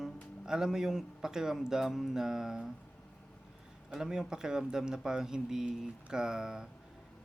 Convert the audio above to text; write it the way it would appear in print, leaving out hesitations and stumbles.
Alam mo yung pakiramdam na parang hindi ka